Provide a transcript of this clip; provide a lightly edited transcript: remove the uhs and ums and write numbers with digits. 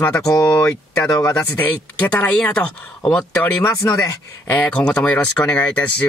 またこういった動画出せていけたらいいなと思っておりますので、今後ともよろしくお願いいたし